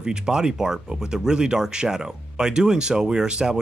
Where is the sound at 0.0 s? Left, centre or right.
Centre.